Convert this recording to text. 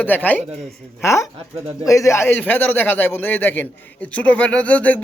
দেখাই। হ্যাঁ, এই যে এই ফেদারও দেখা যায় বন্ধু, এই দেখেন, এই ছোটো ফেদার।